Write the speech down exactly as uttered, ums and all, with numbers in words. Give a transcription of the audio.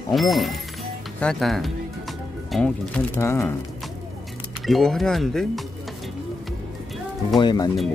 어머, 싸다. 어, 괜찮다. 이거 화려한데? 이거에 맞는.